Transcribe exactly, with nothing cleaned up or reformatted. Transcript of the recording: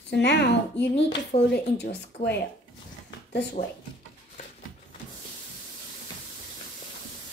So now you need to fold it into a square this way.